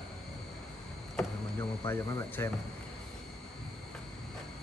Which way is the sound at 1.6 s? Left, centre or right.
Centre.